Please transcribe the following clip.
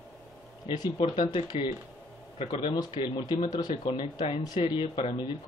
Es importante que recordemos que el multímetro se conecta en serie para medir.